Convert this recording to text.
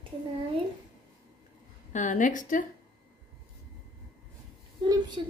9. ಹಾಂ, ನೆಕ್ಸ್ಟ್. ನಿಮಿಷ.